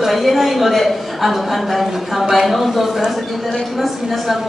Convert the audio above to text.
は言えないので、簡単に乾杯の音頭を取らせていただきます。皆さんも。